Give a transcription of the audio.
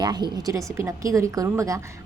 आहे. ह्याची रेसिपी नक्की घरी करून बघा.